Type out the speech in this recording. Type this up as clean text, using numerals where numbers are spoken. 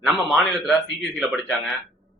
நம்ம மாநிலத்துல சிபிஎஸ்சியில படிச்சாங்க.